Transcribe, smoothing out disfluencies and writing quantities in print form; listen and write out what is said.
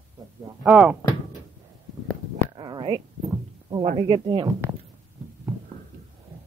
Oh. All right. Well, let me get down.